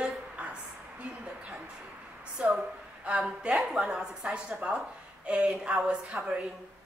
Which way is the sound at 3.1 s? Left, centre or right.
Centre.